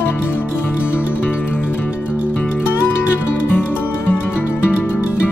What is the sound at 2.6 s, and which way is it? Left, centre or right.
Music, left.